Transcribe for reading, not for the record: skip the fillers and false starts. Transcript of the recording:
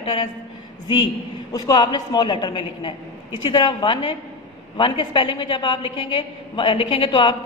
है जी, उसको आपने स्मॉल लेटर में लिखना है। इसी तरह वन है, वन के स्पेलिंग में जब आप लिखेंगे तो आप।